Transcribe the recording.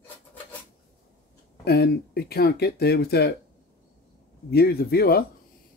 And it can't get there without you, the viewer.